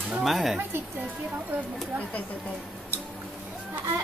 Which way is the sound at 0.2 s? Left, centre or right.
Centre.